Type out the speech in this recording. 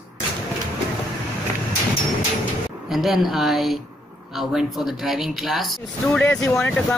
And then I went for the driving class. Since 2 days he wanted to come.